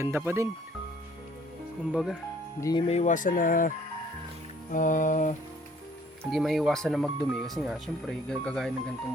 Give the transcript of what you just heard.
Ganda pa din. Kumbaga, hindi maiwasan na magdumi kasi nga syempre kagaya ng ganitong.